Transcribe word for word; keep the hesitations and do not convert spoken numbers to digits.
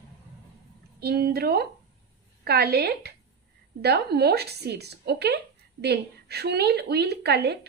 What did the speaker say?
Indra collect the most seeds. Okay, then Sunil will collect.